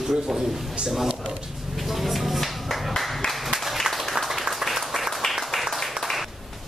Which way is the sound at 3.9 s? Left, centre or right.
Centre.